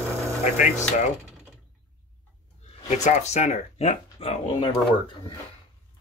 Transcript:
I think so. It's off center. Yeah, that will never work.